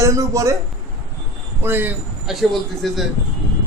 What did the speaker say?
বেরোনোর পরে উনি এসে বলতেছে যে।